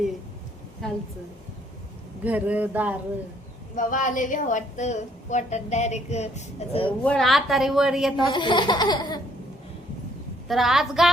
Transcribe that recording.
खालचं घर दार. बाबा आले बी वाटतं पोटात डायरेक्ट. वड आतारे वड येत असते. तर आज.